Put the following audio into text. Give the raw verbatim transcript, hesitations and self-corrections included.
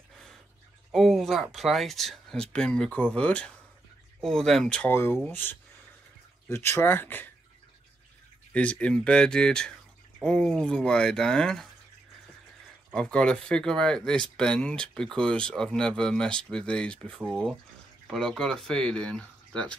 All that plate has been recovered, all them tiles. The track is embedded all the way down. I've got to figure out this bend because I've never messed with these before, but I've got a feeling that's